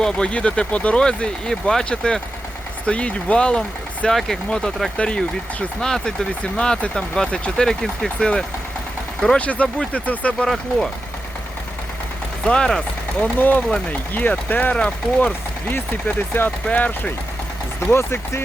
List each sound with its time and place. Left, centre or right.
0.0 s speech: centre
9.4 s speech: centre
10.4 s speech: centre
12.5 s speech: centre
13.1 s speech: left
15.7 s speech: left
17.9 s speech: left